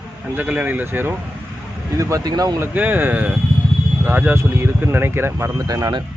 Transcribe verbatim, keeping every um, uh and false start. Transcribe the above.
பஞ்சகல்யாணியில் சேரும். இது பார்த்தீங்கன்னா உங்களுக்கு ராஜா சொல்லி இருக்குன்னு நினைக்கிறேன், மறந்துட்டேன் நான்.